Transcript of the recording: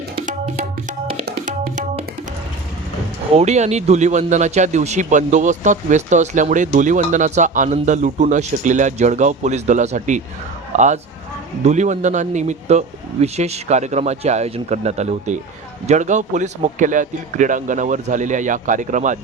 होळी आणि धुलिवंदनाच्या दिवशी बंदोबस्तात व्यस्त असल्यामुळे धुलिवंदनाचा आनंद लुटू न शकलेल्या जळगाव पोलीस दलासाठी आज धुलिवंदनानिमित्त विशेष कार्यक्रमाचे आयोजन करण्यात आले होते. जळगाव पोलीस मुख्यालयातील क्रीडांगणावर झालेल्या या कार्यक्रमात.